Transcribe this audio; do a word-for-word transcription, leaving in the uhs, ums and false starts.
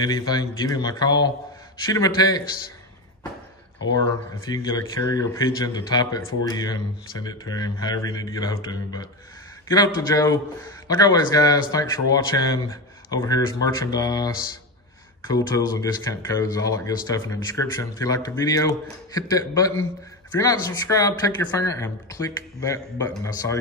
Anything, give him a call, shoot him a text, or if you can get a carrier pigeon to type it for you and send it to him, however you need to get a hold of him. But get out to Joe. Like always, guys, thanks for watching. Over here's merchandise, cool tools and discount codes, all that good stuff in the description. If you like the video, hit that button. If you're not subscribed, take your finger and click that button. That's all.